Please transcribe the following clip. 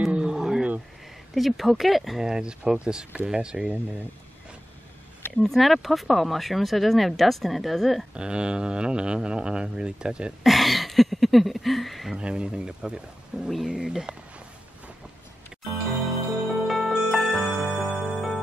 More. Did you poke it? Yeah, I just poked this grass right into it. And it's not a puffball mushroom, so it doesn't have dust in it, does it? I don't know. I don't want to really touch it. I don't have anything to poke it. Weird.